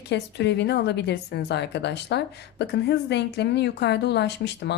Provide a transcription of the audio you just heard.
Kez türevini alabilirsiniz arkadaşlar. Bakın, hız denklemini yukarıda ulaşmıştım.